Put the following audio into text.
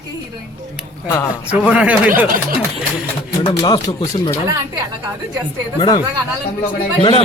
Heroine. Super madam. Madam, last question madam. అలా అంటే అలా కాదు, జస్ట్ ఏదో మేడం. సరదాగా అనాలనిపించింది. మేడం.